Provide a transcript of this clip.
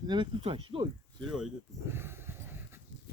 Не виключай, сюди. Серега, йди тут.